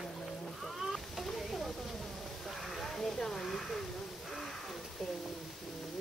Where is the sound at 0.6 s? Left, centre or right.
Centre.